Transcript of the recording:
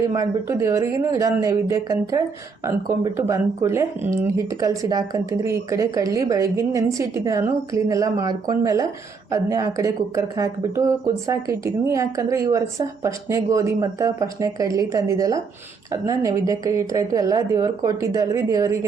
ಮಾಡಿಬಿಟ್ಟು ದೇವರಿಗೂ ಇಡೋಣ ನೈವೇದ್ಯಕ್ಕಂತೇಳಿ ಅಂದ್ಕೊಂಡ್ಬಿಟ್ಟು ಬಂದ ಕೂಡಲೇ ಹಿಟ್ಟು ಕಲಸಿ ಇಡಾಕಂತಿದ್ರಿ. ಈ ಕಡೆ ಕಡ್ಲಿ ಬೆಳಗಿನ ನೆನೆಸಿಟ್ಟಿದ್ದೆ ನಾನು, ಕ್ಲೀನೆಲ್ಲ ಮಾಡ್ಕೊಂಡ್ಮೇಲೆ ಅದನ್ನೇ ಆ ಕಡೆ ಕುಕ್ಕರ್ಗೆ ಹಾಕಿಬಿಟ್ಟು ಕುದ್ಸಾಕಿ ಇಟ್ಟಿದ್ದೀನಿ. ಯಾಕಂದರೆ ಈ ವರ್ಷ ಫಸ್ಟ್ನೇ ಗೋಧಿ ಮತ್ತು ಫಸ್ಟ್ನೇ ಕಡ್ಲಿ ತಂದಿದ್ದೆಲ್ಲ, ಅದನ್ನ ನೈವೇದ್ಯಕ್ಕೆ ಇಟ್ಟರಾಯ್ತು. ಎಲ್ಲ ದೇವ್ರಿಗೆ ಕೊಟ್ಟಿದ್ದಲ್ರಿ ದೇವರಿಗೆ.